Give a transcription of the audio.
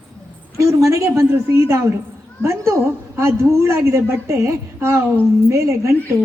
ಇವ್ರ ಮನೆಗೆ ಬಂದರು ಸೀದಾ. ಅವರು ಬಂದು ಆ ಧೂಳಾಗಿದೆ ಬಟ್ಟೆ, ಆ ಮೇಲೆ ಗಂಟು.